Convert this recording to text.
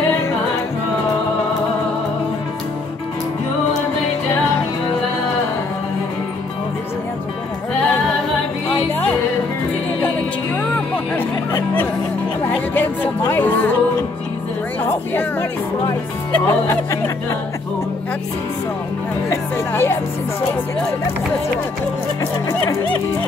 My cross, you lay down your life. Oh, his hands are gonna hurt. That I might be I know. Set free. They're gonna cure him. I'm gonna have to get him some ice. Oh, Jesus, I hope he has money for ice. All that you've done for me. Epsom salt. Yeah, Epsom salt. Epsom salt.